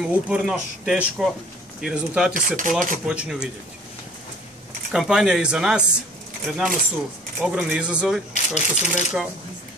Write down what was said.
Uporno, teško i rezultati se polako počinju vidjeti. Kampanja je iza nas, pred nama su ogromni izazovi, kao što sam rekao.